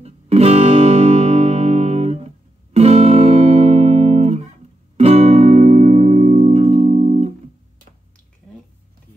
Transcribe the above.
Okay, the